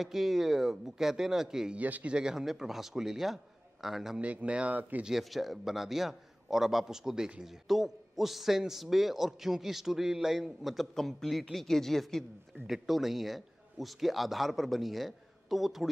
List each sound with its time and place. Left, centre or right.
0.0 s a man's voice: centre
1.8 s speech: right
2.1 s a man's voice: centre
4.2 s speech: centre
5.0 s a man's voice: centre